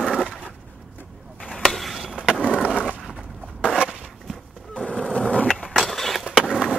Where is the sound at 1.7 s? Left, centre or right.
Centre.